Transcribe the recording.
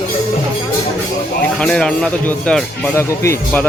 এখানে রান্না তো জোরদার, বাঁধাকপি।